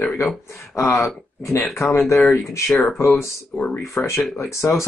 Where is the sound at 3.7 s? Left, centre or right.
Left.